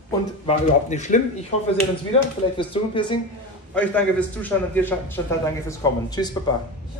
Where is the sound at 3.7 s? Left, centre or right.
Centre.